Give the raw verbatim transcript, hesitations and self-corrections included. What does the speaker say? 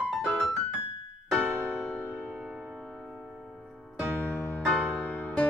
(no speech)